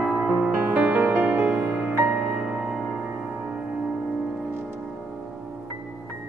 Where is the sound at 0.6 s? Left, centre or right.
Right.